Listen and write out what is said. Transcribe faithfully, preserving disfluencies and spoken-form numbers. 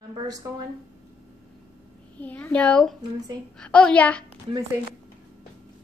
Numbers going? Yeah. No. Let me see. Oh, yeah. Let me see.